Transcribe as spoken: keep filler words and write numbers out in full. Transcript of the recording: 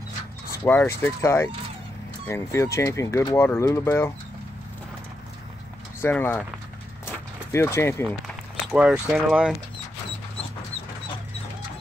Squire Stick Tight and Field Champion Goodwater Lulabelle. Centerline. Field Champion Squire Centerline.